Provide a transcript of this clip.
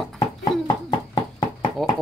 โอ้